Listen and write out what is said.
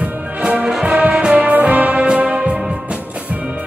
(no speech)